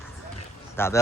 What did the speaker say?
धाब्यावर.